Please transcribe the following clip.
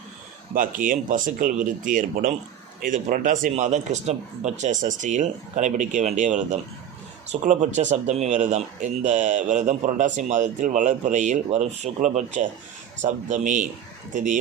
பாக்கியம், பசுக்கள் விருத்தி ஏற்படும். இது புரட்டாசி மாதம் கிருஷ்ணபட்ச சஷ்டியில் கடைபிடிக்க வேண்டிய விரதம். சுக்லபட்ச சப்தமி விரதம். இந்த விரதம் புரட்டாசி மாதத்தில் வளர்ப்பிறையில் வரும் சுக்லபட்ச சப்தமி திதியில்.